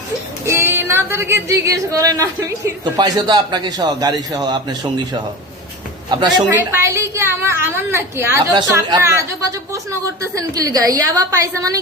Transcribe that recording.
এনাদেরকে জিজ্ঞেস করেন, আমি তো পাইছে তো আপনাকে সহ, গাড়ি সহ, আপনার সঙ্গী সহ। আপনার সঙ্গী আরে ভাই, পাইলেই কি আমার নাকি? আজব তো, আপনারা আজব আজব প্রশ্ন করতেছেন কি লিগা? ইয়াবা পাইছে মানে।